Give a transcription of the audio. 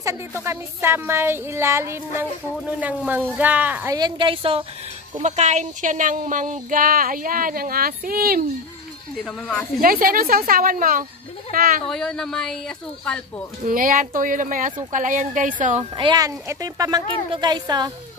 Andito kami sa may ilalim ng puno ng mangga. Ayan guys, so kumakain siya ng mangga. Ayan, ang asim. Hindi naman maasim. Guys, ano sausawan mo? Ha? Toyo na may asukal po. Ayan, tuyo na may asukal. Ayan guys, oh. Ayan, ito yung pamangkin ko guys, oh.